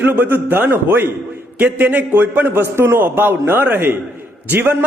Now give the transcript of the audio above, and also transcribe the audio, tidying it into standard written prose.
એટલું બધું ધન હોય કે તેને કોઈ પણ વસ્તુનો અભાવ ન રહે. જીવનમાં.